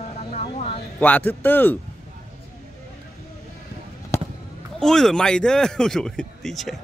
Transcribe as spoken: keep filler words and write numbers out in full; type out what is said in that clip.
Quả thứ tư. Ui rồi mày thế. Ui rồi tí chết.